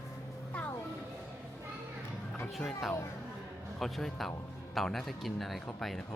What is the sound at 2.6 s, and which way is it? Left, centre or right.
Speech, centre.